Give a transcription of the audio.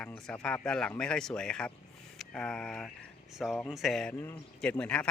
สภาพด้านหลังไม่ค่อยสวยครับ275,000